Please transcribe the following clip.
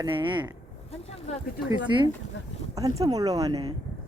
네. 한참 가 그쪽으로 그지? 가면 한참 가. 한참 올라가네.